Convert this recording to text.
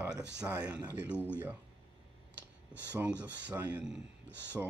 Of Zion, hallelujah. The songs of Zion, the song.